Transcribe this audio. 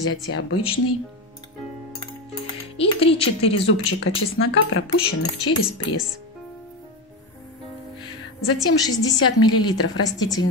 Взять и обычный. И 3-4 зубчика чеснока, пропущенных через пресс. Затем 60 мл растительного.